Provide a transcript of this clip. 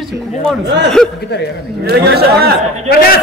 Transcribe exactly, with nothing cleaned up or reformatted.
ここもあるんですか？開けたらやらない。いただきました。